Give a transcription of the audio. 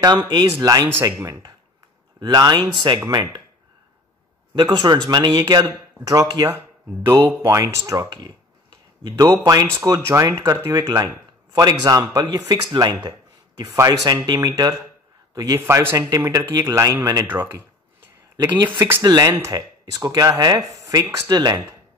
Term is line segment. Line segment, देखो students, मैंने ये क्या ड्रॉ किया, दो पॉइंट्स ड्रॉ किए। ये दो पॉइंट्स को ज्वाइंट करती हुई एक line. For example ये फिक्स्ड लाइन है कि 5 सेंटीमीटर, तो ये 5 सेंटीमीटर की एक लाइन मैंने ड्रॉ की, लेकिन ये फिक्स्ड लेंथ है, इसको क्या है, फिक्स्ड लेंथ।